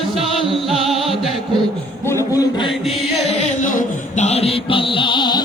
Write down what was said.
মাশাআল্লাহ, দেখো বুলবুল ভাই নিয়ে এলো দাড়ি পাল্লা।